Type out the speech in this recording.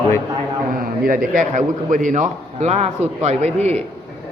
เว้ย มีอะไรเดี๋ยวแก้ไขอาวุธขึ้นเวทีเนาะล่าสุดต่อยไว้ที่